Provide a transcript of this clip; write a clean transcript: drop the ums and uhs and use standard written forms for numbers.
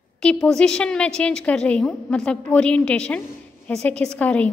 की पोजीशन मैं चेंज कर रही हूँ, मतलब ओरिएंटेशन ऐसे खिसका रही हूँ।